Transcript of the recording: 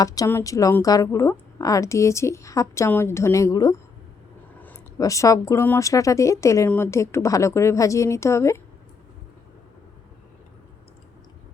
Half চামচ লঙ্কার গুঁড়ো আর দিয়েছি হাফ চামচ ধনে গুঁড়ো। এবার সব গুঁড়ো মশলাটা দিয়ে তেলের মধ্যে একটু ভালো করে ভাজিয়ে নিতে হবে।